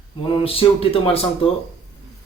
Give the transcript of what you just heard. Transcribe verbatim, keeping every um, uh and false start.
म्हणून शेवटी तुम्हाला सांगतो.